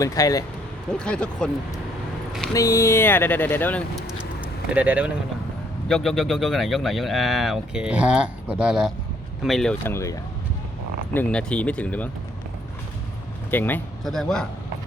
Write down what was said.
มือนใครเลย เหมือนใครสักคน เนี่ยเดี๋ยวเดี๋ยวเดี๋ยวเดี๋ยวนึงเดี๋ยวเดี๋ยวเดี๋ยวนึงยกยกยกยกยกหน่อยยกหน่อยยกโอเค นะฮะเปิดได้แล้ว ทำไมเร็วจังเลยอ่ะ1 นาทีไม่ถึงเลยมั้งเก่งไหม แสดงว่า